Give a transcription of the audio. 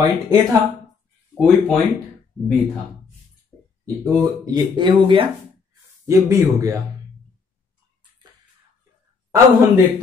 Point A था, कोई point B था, ये ए हो गया, ये बी हो गया। अब हम देखते